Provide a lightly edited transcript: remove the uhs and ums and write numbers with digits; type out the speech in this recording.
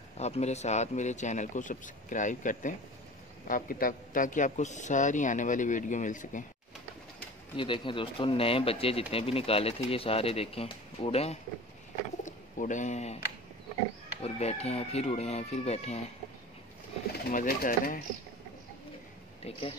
आप मेरे साथ मेरे चैनल को सब्सक्राइब करते हैं आपके ताकि आपको सारी आने वाली वीडियो मिल सके। ये देखें दोस्तों, नए बच्चे जितने भी निकाले थे ये सारे देखें उड़े हैं, उड़े हैं और बैठे हैं, फिर उड़े हैं, फिर बैठे हैं, मज़े कर रहे हैं, ठीक है।